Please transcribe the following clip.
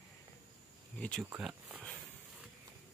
Ini juga.